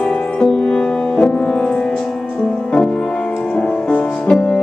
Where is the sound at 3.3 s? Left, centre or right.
Centre.